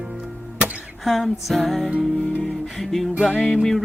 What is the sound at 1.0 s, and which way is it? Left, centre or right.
Music, centre.